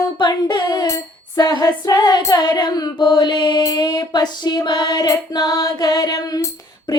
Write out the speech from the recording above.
പണ്ട് സഹസ്രകരം പോലെ പശ്ചിമരത്നാകരം.